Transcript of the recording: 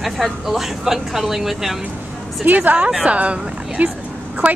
I've had a lot of fun cuddling with him since He's awesome. Yeah. He's quite